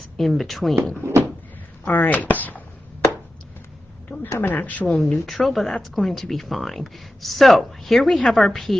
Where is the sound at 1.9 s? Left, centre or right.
Left.